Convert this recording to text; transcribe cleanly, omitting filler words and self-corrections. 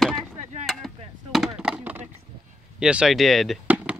Smash that giant Nerf gun. It still works. You fixed it. Yes, I did.